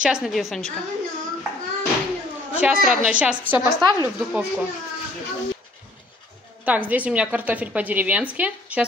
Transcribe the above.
Сейчас налью, Сонечка. Сейчас, родной, сейчас все поставлю в духовку. Так, здесь у меня картофель по-деревенски. Сейчас.